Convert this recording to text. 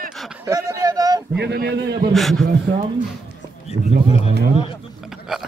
1-1, ja bardzo przepraszam. Zwracam honor.